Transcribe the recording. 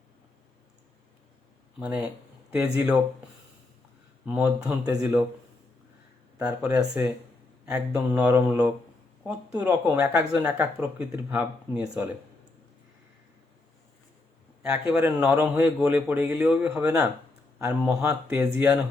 মানে তেজি লোক, মধ্যম তেজি লোক, তারপরে আছে একদম নরম লোক, কত রকম, এক একজন এক এক প্রকৃতির ভাব নিয়ে চলে। একেবারে নরম হয়ে গলে পড়ে গেলেও হবে না, আর মহা তেজিয়ান।